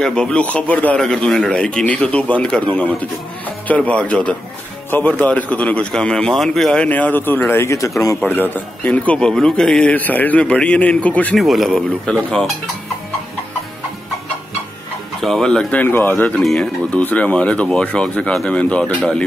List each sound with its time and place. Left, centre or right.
0.0 s a man's voice: centre
0.9 s a man's voice: centre
6.7 s a man's voice: centre; by 7.9 s left
8.3 s a man's voice: left
9.3 s speech: centre
9.9 s a man's voice: left
11.3 s speech: centre
12.1 s speech: centre
15.2 s speech: centre
15.8 s a man's voice: left
16.3 s speech: centre